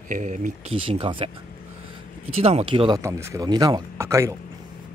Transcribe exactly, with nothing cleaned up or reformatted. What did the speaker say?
えー、ミッキー新幹線。いち段は黄色だったんですけど、に段は赤色。